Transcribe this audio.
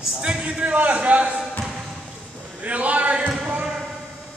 Stick you three lines, guys. Need a line right here in the corner.